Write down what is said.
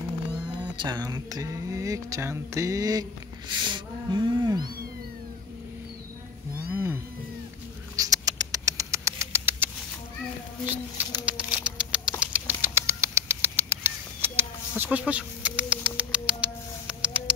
Wah, cantik, cantik. Bos, bos, bos.